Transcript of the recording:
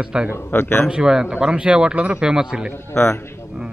ಇದ್ರು. ಪರಮಶಿವಾಯ ಅಂತ, ಪರಮಶಿವಾಯ ಹೋಟ್ಲ್ ಅಂದ್ರೆ ಫೇಮಸ್ ಇಲ್ಲಿ.